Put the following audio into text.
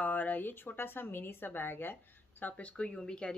और ये छोटा सा मिनी सा बैग है, तो आप इसको यूं भी कैरी।